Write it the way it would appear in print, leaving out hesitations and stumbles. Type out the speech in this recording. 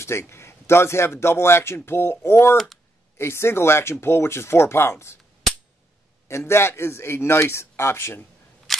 It does have a double action pull or a single action pull, which is 4 pounds. And that is a nice option.